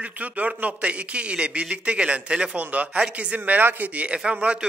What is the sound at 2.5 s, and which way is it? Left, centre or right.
A man's voice, right.